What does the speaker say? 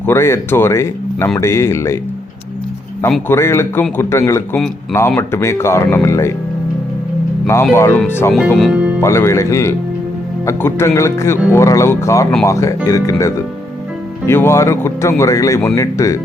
குறையற்றோரே நம்மிடையே இல்லை. நம் குறைகளுக்கும் குற்றங்களுக்கும் நாம் மட்டுமே காரணமில்லை. நாம் வாழும் சமூகமும் பல வேளைகளில் அக்குற்றங்களுக்கு ஓரளவு காரணமாக இருக்கின்றது. இவ்வாறு குற்றங்குறைகளை முன்னிட்டு